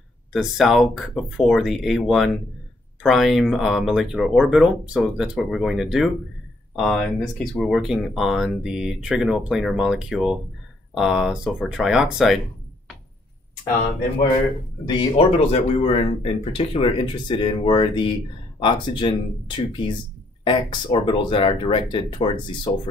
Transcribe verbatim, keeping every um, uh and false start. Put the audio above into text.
The S A L C for the A one prime uh, molecular orbital. So that's what we're going to do. Uh, in this case, we're working on the trigonal planar molecule, uh, sulfur trioxide. Um, and where the orbitals that we were in, in particular interested in were the oxygen two p x orbitals that are directed towards the sulfur.